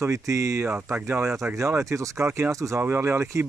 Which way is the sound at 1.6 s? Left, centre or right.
Right.